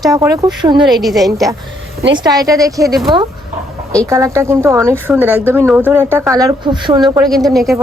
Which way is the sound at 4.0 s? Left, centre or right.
Centre.